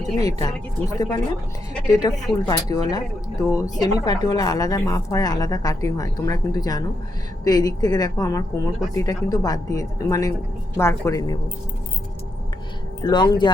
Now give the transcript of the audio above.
জন্য এটা, বুঝতে পারলে? তো এটা ফুল পাটিওয়ালা, তো সেমি পাটিওয়ালা আলাদা মাপ হয়, আলাদা কাটিং হয়, তোমরা কিন্তু জানো। তো এদিক থেকে দেখো আমার কোমর পট্টিটা কিন্তু বাদ দিয়ে মানে বার করে নেব। লং যা।